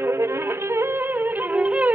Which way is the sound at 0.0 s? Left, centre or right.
Right.